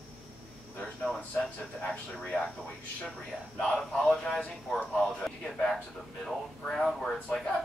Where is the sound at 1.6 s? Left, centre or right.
Centre.